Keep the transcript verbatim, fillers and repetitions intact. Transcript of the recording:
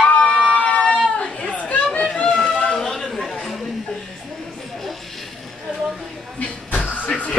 It's coming.